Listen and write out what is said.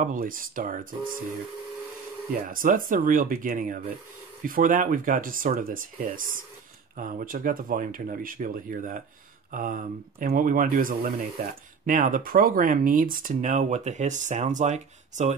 Probably starts. Let's see here. Yeah, so that's the real beginning of it. Before that, we've got just sort of this hiss, which I've got the volume turned up. You should be able to hear that. And what we want to do is eliminate that. Now, the program needs to know what the hiss sounds like, so it